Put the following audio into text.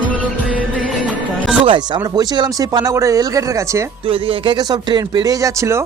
So guys, আমরা পৌঁছে গেলাম সেই পানাগড়ের রেলগেটের কাছে। তো এদিকে একে একে সব ট্রেন পেরিয়ে যাচ্ছিল।